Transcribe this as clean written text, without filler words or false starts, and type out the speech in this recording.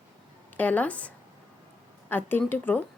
এলাচ আর 3 টুকরো।